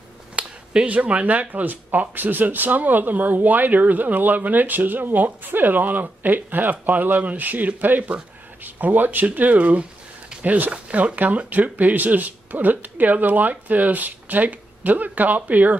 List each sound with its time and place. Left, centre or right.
0.4 s speech: right